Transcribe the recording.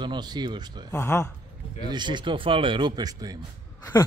Ono sivo što je. Aha. Vidiš i što fale, rupe što ima.